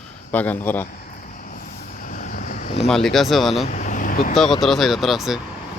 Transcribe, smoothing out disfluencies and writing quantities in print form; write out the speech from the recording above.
বাগান করা। মালিক আছে ওখানে, কুত্তা কতটা সাইডে আছে।